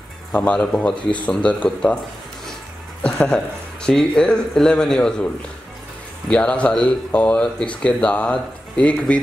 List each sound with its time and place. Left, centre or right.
0.4 s speech: centre
3.0 s speech: centre